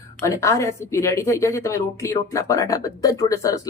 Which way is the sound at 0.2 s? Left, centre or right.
Centre.